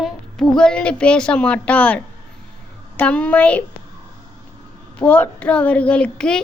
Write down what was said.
புகழ்ந்து பேச மாட்டார். தம்மை போற்றுபவர்களுக்கு.